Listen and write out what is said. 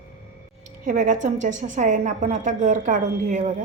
हे बघा, चमच्याच्या साहाय्याने आपण आता गर काढून घेऊया बघा.